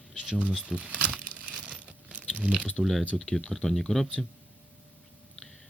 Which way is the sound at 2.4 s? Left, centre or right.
Right.